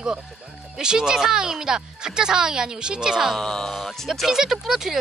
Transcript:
이거 실제 상황입니다. 가짜 상황이 아니고 실제 상황. 진짜. 핀셋도 부러뜨려.